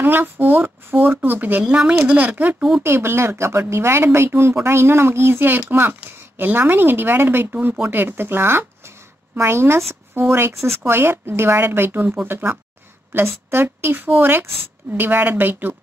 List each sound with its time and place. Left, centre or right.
0.0 s speech: right
1.6 s speech: centre
2.8 s speech: right